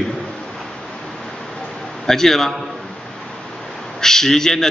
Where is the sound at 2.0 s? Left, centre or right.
Centre.